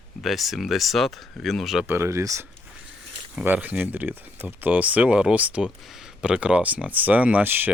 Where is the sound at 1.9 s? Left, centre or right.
Right.